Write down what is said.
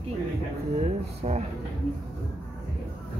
This.